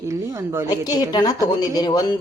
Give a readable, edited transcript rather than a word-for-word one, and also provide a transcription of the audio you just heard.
ಇಲ್ಲಿ ಒಂದು ಬೌಲಿಗೆ ಅಕ್ಕಿ ಹಿಟ್ಟನ್ನು ತೊಗೊಂಡಿದ್ದೇನೆ. ಒಂದು.